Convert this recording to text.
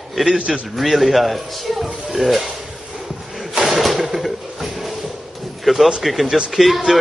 It is just really hard. Yeah. Because Oscar can just keep doing.